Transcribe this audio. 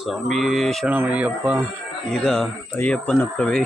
ಸ್ವಾಮಿ ಶರಣಮಯ್ಯಪ್ಪ. ಈಗ ಅಯ್ಯಪ್ಪನ ಪ್ರವೇಶ.